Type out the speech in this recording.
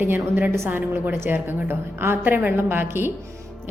ഞാൻ ഒന്ന് രണ്ട് സാധനങ്ങളും കൂടെ ചേർക്കും കേട്ടോ. അത്രയും വെള്ളം ബാക്കി.